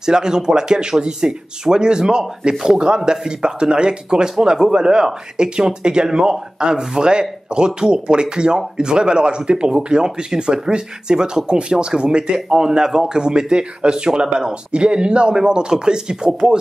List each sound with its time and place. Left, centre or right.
0.0 s speech: centre